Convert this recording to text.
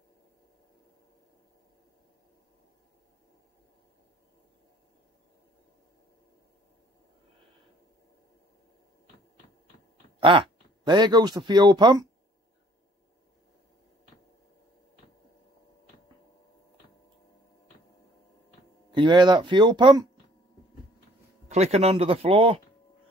Ah, there goes the fuel pump. Can you hear that fuel pump clicking under the floor?